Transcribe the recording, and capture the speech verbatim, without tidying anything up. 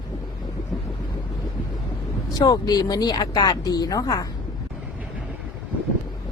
โชคดีมื้อนี้อากาศดีเนาะค่ะ